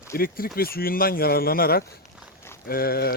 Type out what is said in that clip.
Elektrik ve suyundan yararlanarak.